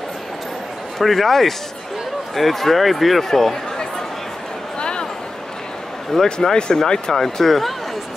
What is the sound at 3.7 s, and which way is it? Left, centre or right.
Chatter, centre.